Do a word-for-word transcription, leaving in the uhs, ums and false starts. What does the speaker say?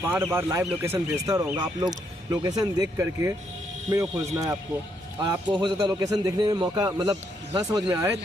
बार बार live location भेजता रहूँगा। आप लोग लोकेशन देख करके मेरे को खोजना है आपको, और आपको हो सकता है लोकेशन देखने में मौका मतलब ना समझ में आए।